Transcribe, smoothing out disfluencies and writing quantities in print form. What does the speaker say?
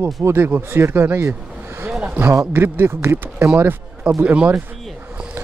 वो देखो सीएट का है ना ये। हाँ ग्रिप देखो, ग्रिप MRF, अब MRF।